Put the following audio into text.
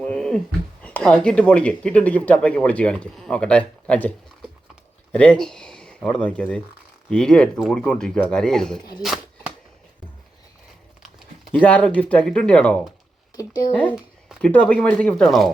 ആ കിട്ടു പൊളിക്ക്. കിട്ടുന്റെ ഗിഫ്റ്റ് അപ്പയ്ക്ക് പൊളിച്ച് കാണിക്ക്. നോക്കട്ടെ, കാണിച്ചേ. അരേ, അവിടെ നോക്കിയതേ, വീഡിയോ എടുത്ത് ഓടിക്കൊണ്ടിരിക്കുക, കരയരുത്. ഇതാരുടെ ഗിഫ്റ്റാ? കിട്ടുന്റെ ആണോ? കിട്ടു. കിട്ടു അപ്പയ്ക്ക് മേടിച്ച ഗിഫ്റ്റാണോ?